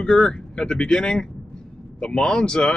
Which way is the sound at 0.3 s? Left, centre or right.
Centre.